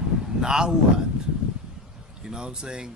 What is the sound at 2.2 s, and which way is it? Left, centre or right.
Speech, centre.